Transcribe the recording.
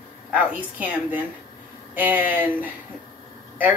Out East Camden. And